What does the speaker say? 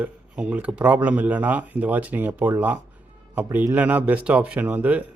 உங்களுக்கு ப்ராப்ளம் இல்லைன்னா இந்த வாட்ச் நீங்கள் போடலாம். அப்படி இல்லைன்னா பெஸ்ட் ஆப்ஷன் வந்து